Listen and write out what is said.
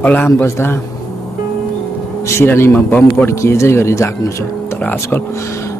Alarm बज्दा सिरानीमा बम पड्किए झैँ गरी जाग्नु छ। तर आजकल।